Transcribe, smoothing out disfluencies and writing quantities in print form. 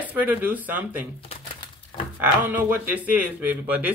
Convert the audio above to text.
Desperate to do something. I don't know what this is, baby, but this